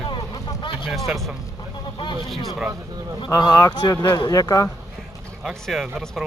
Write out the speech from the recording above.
Під Міністерством внутрішніх справ. Ага, акція для яка? Акція зараз.